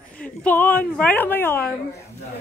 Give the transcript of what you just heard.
Bond right on my arm.